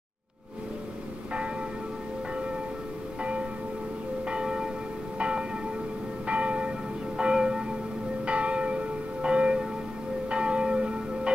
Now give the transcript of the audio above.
(no speech)